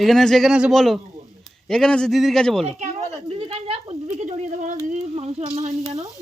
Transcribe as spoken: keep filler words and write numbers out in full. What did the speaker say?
এখানে এসে, এখানে এসে বলো, এখানে এসে দিদির কাছে বলো। দিদির কাছে যাও, দিদিকে জড়িয়ে দেবো না, দিদি মাংস রান্না হয়নি কেন?